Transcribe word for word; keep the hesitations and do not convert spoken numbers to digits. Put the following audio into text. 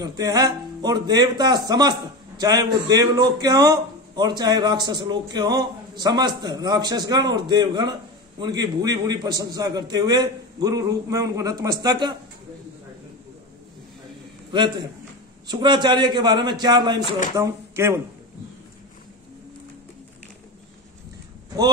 करते हैं। और देवता समस्त, चाहे वो देवलोक के हों और चाहे राक्षस लोक के हों, समस्त राक्षसगण और देवगण उनकी भूरी भूरी प्रशंसा करते हुए गुरु रूप में उनको नतमस्तक रहते हैं। शुक्राचार्य के बारे में चार लाइन सुनाता हूं केवल।